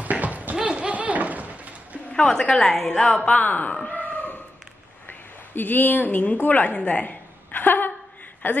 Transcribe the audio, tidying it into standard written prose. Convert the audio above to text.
看我这个奶酪棒，已经凝固了，现在，哈哈，还是。